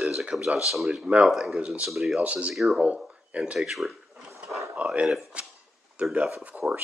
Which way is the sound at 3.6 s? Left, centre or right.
Centre.